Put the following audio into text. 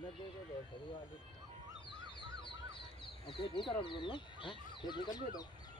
और खेत नहीं करा तुमने? हैं? खेत नहीं कर लिया तो?